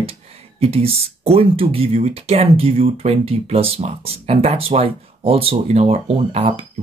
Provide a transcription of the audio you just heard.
It is going to give you, it can give you 20 plus marks. And that's why also in our own app,